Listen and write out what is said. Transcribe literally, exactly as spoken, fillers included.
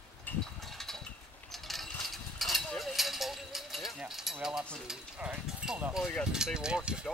Yep. Yeah. Well, I put it. All right. Hold up. Well, you got they walk the dog.